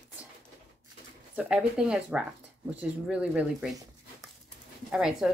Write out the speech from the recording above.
So everything is wrapped, which is really, really great. All right, so